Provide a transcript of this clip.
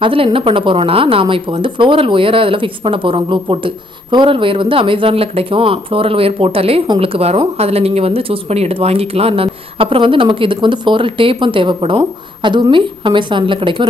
அதில் என்ன பண்ண போகிறோன்னா, நாம் இப்போ வந்து ஃப்ளோரல் ஒயரை அதில் ஃபிக்ஸ் பண்ண போகிறோம் க்ளூ போட்டு. ஃப்ளோரல் ஒயர் வந்து அமேசானில் கிடைக்கும். ஃப்ளோரல் ஒயர் போட்டாலே உங்களுக்கு வரும். அதில் நீங்கள் வந்து சூஸ் பண்ணி எடுத்து வாங்கிக்கலாம். அப்புறம் வந்து நமக்கு இதுக்கு வந்து ஃப்ளோரல் டேப்பும் தேவைப்படும். அதுவுமே அமேசானில் கிடைக்கும்.